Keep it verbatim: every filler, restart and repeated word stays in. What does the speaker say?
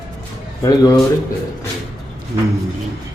ಬೆಳಗ್ಗೆ ಏಳುವರೆಗೆ. ಹ್ಞೂ.